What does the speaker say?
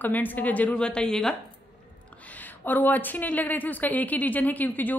Comments करके ज़रूर बताइएगा। और वो अच्छी नहीं लग रही थी, उसका एक ही रीज़न है क्योंकि जो